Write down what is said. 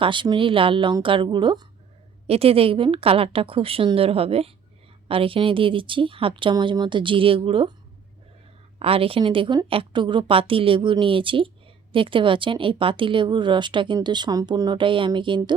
কাশ্মীরি লাল লঙ্কার গুঁড়ো, এতে দেখবেন কালারটা খুব সুন্দর হবে। আর এখানে দিয়ে দিচ্ছি হাফ চামচ মতো জিরে গুঁড়ো। আর এখানে দেখুন এক টুকরো পাতি লেবু নিয়েছি, দেখতে পাচ্ছেন এই পাতি লেবুর রসটা কিন্তু সম্পূর্ণটাই আমি কিন্তু